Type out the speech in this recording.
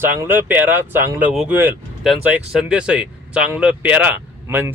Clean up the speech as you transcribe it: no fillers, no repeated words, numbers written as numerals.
चांगलं पेरा चांगलं उगवेल. त्यांचा एक संदेश आहे, चांगलं पेरा म्हणजे.